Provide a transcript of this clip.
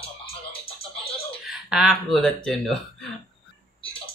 Nakakagulat yun, no?